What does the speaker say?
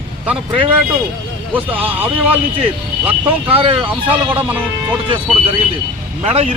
తన ప్రైవేటు అవయవాల నుంచి రక్తం కారే అంశాలు కూడా మనం చోటు చేసుకోవడం జరిగింది. మెడ.